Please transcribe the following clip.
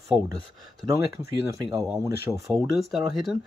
Folders. So don't get confused and think, oh, I want to show folders that are hidden.